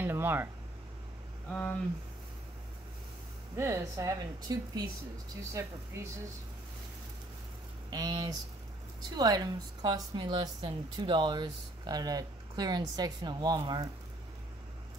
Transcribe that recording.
Pandamart. This I have in two pieces, two separate pieces, and it's two items, cost me less than $2. Got it at clearance section of Walmart.